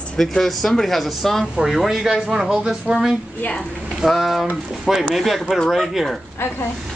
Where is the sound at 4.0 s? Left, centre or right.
Centre.